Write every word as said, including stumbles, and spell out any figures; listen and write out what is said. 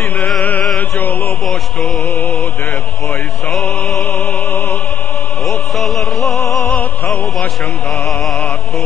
Жолу бошту деп койсо, от салырла тау башында.